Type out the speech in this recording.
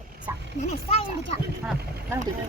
ഞാൻ എസ് ആയി.